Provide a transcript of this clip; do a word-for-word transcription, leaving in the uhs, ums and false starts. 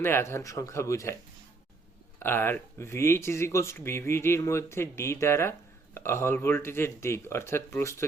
আধান সংখ্যা বোঝায়। আর VH is equals to বিভিডির মধ্যে ডি দ্বারা হল ভোল্টেজের দিক, অর্থাৎ প্রস্থ।